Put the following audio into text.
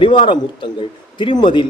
பரிவார மூர்த்தங்கள், திருமதில்.